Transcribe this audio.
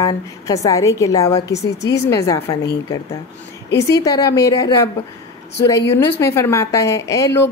खसारे के अलावा किसी चीज़ में इजाफ़ा नहीं करता। इसी तरह मेरा रब सूरह यूनुस में फरमाता है, ए लोग।